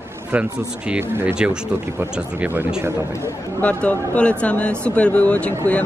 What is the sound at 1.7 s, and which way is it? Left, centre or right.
Speech, right.